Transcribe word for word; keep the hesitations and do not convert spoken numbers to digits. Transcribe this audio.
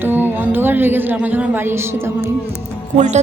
তো অন্ধকার হয়ে গেছিলো আমরা যখন বাড়ি এসেছি তখনই। কুলটা।